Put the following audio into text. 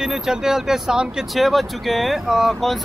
चलते चलते शाम के 6 बज चुके हैं। कौन सा